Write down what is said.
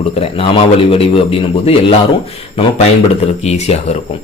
கொடுக்குறேன். நாமாவளி வடிவு அப்படின்னும் போது எல்லாரும் நம்ம பயன்படுத்துறதுக்கு ஈஸியாக இருக்கும்.